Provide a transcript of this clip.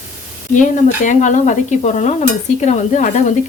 ஏன் நம்ம தேங்காய்லாம் வதக்கி போகிறோம்னா நமக்கு சீக்கிரம் வந்து அடை வந்து